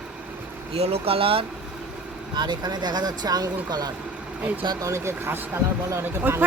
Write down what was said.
Yellow colour, আর এখানে দেখা যাচ্ছে আঙ্গুর কালার, অর্থাৎ অনেকে ঘাস কালার বলে, অনেকে।